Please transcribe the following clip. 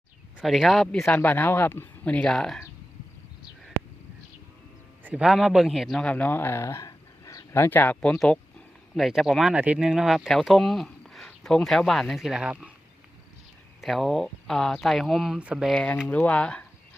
สวัสดีครับอีสานบ้านเฮาครับมื้อนี้ก็ สิพามาเบิ่งเห็ดเนาะครับเนาะ หลังจากฝนตก ได้จักประมาณอาทิตย์หนึงเนาะครับ แถวทงแถวบ้านจังซี่แหละครับ แถวใต้ห่มสะแบงหรือว่า